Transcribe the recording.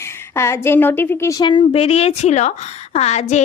যে নোটিফিকেশান বেরিয়েছিল যে।